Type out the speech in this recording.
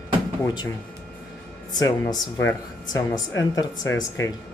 Потім це у нас вверх, це у нас Enter, це Escape.